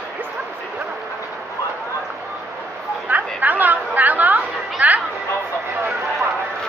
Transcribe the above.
Nắng nắng không? Nắng nó. Nắng.